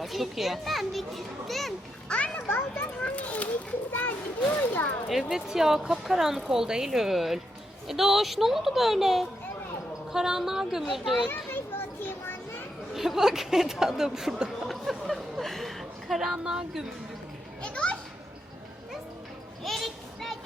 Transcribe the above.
Çok iyi. Ben bitirdim. Anne bazen hani elektrikler gidiyor ya. Evet ya, kapkaranlık oldu Eylül. Edoş, ne oldu böyle? Karanlığa gömüldük. Bana bir bakayım anne. Bak Eda da burada. Karanlığa gömüldük. Edoş. Elektrikler.